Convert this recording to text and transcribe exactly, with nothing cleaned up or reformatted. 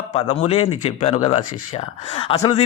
పదములే అని చెప్పాను కదా శిష్య. అసలు.